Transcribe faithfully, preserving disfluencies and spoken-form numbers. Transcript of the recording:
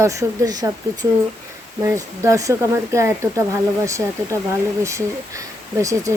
দর্শকদের সব কিছু, মানে দর্শক আমাকে এতটা ভালোবাসে, এতটা ভালোবেসে বেসেছে।